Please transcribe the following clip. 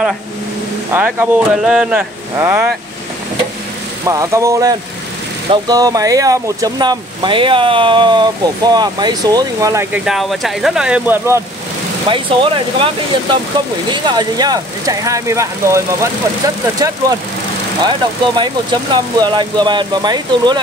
Này. Đấy, cabo này lên này. Đấy. Mở cabo lên. Động cơ máy 1.5, máy của Ford, máy số thì ngon lành cành đào và chạy rất là êm mượt luôn. Máy số này thì các bác cứ yên tâm, không phải nghĩ ngợi gì nhá. Chạy 20 vạn rồi mà vẫn còn rất là chất luôn. Đấy, động cơ máy 1.5 vừa lành vừa bền và máy tương đối là.